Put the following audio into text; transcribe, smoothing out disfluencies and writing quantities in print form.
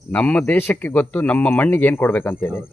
ನಮ್ಮ ದೇಶಕ್ಕೆ ಗೊತ್ತು ನಮ್ಮ ಮಣ್ಣಿಗೆ ಏನು ಕೊಡ್ಬೇಕಂತೇಳಿ.